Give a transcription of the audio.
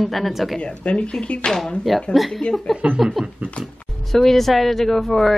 Then it's okay. Yeah, then you can keep going. Yep. Because the gift bag. So we decided to go for